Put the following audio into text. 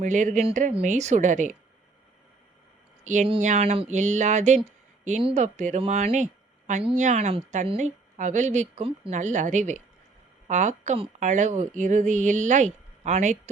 மிளிர்கின்ற மெய்சுடரே. எஞ்ஞானம் இல்லாதென் இன்பப் பெருமானே அஞ்ஞானம் தன்னை அகல்விக்கும் நல் அறிவே. ஆக்கம் அளவு இறுதியில்லாய் அனைத்து.